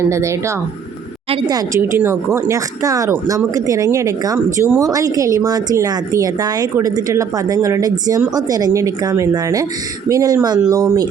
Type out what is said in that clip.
കേട്ടോ. അടുത്ത ആക്ടിവിറ്റി നോക്കൂ. നഖ്താറു, നമുക്ക് തിരഞ്ഞെടുക്കാം. ജുമു അൽ കലിമാത്തിൽ ലാത്തിയ, താഴെ കൊടുത്തിട്ടുള്ള പദങ്ങളുടെ ജംഉ തിരഞ്ഞെടുക്കാമെന്നാണ്. മിനൽ മൻലൂമി,